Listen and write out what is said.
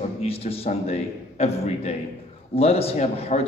Of Easter Sunday every day. Let us have hearts.